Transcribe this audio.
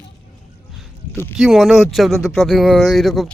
তো কি মনে হচ্ছে আপনাদের প্রাথমিকভাবে এরকম?